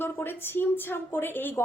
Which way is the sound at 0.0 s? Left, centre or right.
Left.